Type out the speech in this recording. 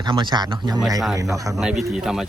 ธรรมชาติเนาะยังไงนี่เนาะครับเนาะ ในวิถีธรรม